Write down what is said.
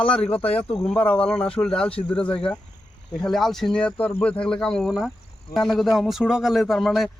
আলারই কথা, এত ঘুম পাড়া ভালো না, শরীরটা আলসি দূরে জায়গা। খালি আলসি নিয়ে তো আর বই থাকলে কাম হবো না। কেন কথা আমার ছোটকালে তার মানে।